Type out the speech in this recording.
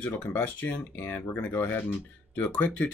Digital Combustion, and we're going to go ahead and do a quick tutorial.